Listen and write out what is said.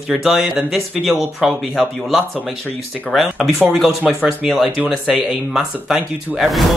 Your diet, then this video will probably help you a lot, so make sure you stick around. And before we go to my first meal, I do want to say a massive thank you to everyone.